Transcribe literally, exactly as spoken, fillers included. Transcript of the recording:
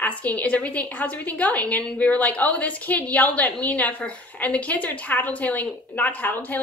Asking, is everything, how's everything going? And we were like, oh, this kid yelled at Mina for, and the kids are tattletaling, not tattletaling,